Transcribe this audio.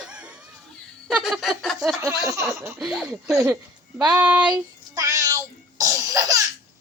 Bye. Bye.